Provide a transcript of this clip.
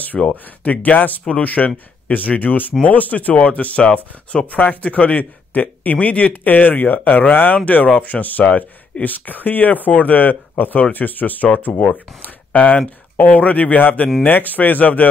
Fuel. The gas pollution is reduced mostly toward the south, so practically the immediate area around the eruption site is clear for the authorities to start to work. And already we have the next phase of the